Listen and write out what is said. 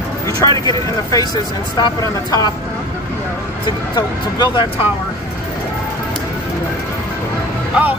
You try to get it in the faces and stop it on the top to build that tower. Oh,